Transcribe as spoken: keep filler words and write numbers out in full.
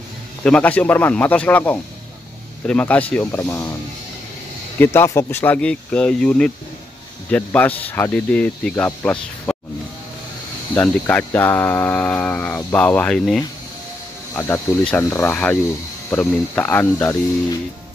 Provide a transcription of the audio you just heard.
Terima kasih Om Parman, matur sekelangkong. Terima kasih Om Parman. Kita fokus lagi ke unit Jetbus H D D tiga plus. Dan di kaca bawah ini ada tulisan Rahayu, permintaan dari.